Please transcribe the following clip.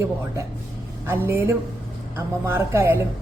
പോട്ടെ. അല്ലേലും അമ്മമാർക്കായാലും.